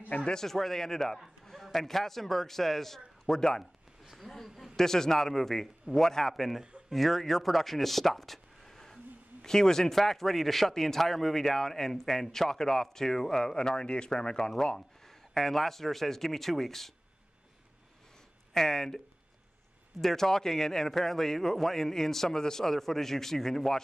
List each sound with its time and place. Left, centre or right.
0.2 s speech: centre
0.5 s a man's voice: centre
4.0 s a sound: centre
4.3 s a man's voice: centre
14.8 s speech: centre
18.5 s speech: centre
20.0 s speech: centre